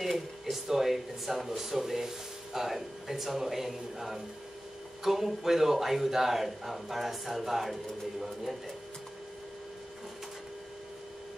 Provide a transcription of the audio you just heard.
Estoy pensando en cómo puedo ayudar para salvar el medio ambiente.